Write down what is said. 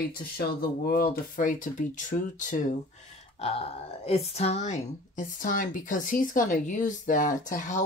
To show the world, afraid to be true to. It's time. It's time, because he's going to use that to help.